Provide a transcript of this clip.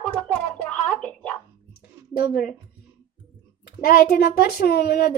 Буду перевдягатися. Добре. Давайте на першому, ми на